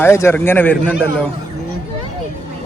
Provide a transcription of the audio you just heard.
മഴ ചെറുങ്ങനെ വരുന്നുണ്ടല്ലോ.